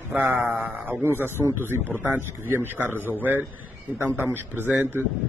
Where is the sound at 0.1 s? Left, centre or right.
Right.